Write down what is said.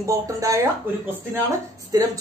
Important ആയ ഒരു question ആണ്, സ്ഥിരം.